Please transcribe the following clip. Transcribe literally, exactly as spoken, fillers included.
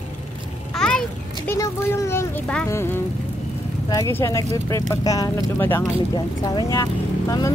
Ay, binubulong niya yung iba. Mm-mm. Lagi siya nagpe-pray pagka ano, dumadaan kami dyan. Sabi niya, "Mama."